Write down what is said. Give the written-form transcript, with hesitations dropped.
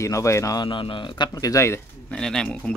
Thì nó về nó cắt mất cái dây rồi nên em cũng không.